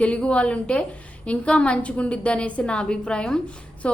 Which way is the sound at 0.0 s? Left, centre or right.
Left.